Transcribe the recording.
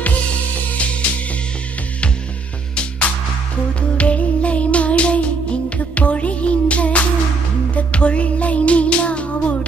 புது வெள்ளை மழை இங்கு பொழிகின்றது, இந்த கொள்ளை நிலாவோடு.